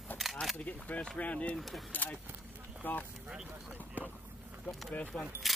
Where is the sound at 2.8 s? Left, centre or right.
Left.